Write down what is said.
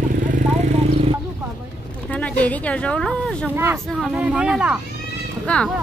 Nó chỉ đi cho rau nó rong nó sẽ họ mò nè. Có.